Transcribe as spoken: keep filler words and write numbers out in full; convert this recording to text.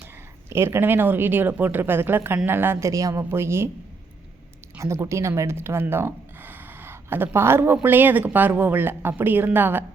ஏற்கனவே நான் ஒரு வீடியோவில் போட்டிருப்பேன். அதுக்கெல்லாம் கண்ணெல்லாம் தெரியாமல் போய் அந்த குட்டியை நம்ம எடுத்துகிட்டு வந்தோம். அந்த பார்வோக்குள்ளேயே அதுக்கு பார்வோ இல்லை, அப்படி இருந்தாவ.